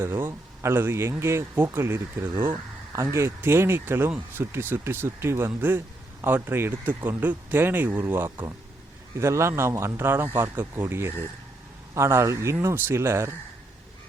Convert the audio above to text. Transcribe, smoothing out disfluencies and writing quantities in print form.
அல்லது எங்கே பூக்கள் இருக்கிறதோ அங்கே தேனீக்களும் சுற்றி சுற்றி சுற்றி வந்து அவற்றை எடுத்துக்கொண்டு தேனை உருவாக்கும். இதெல்லாம் நாம் அன்றாடம் பார்க்கக்கூடியது. ஆனால் இன்னும் சிலர்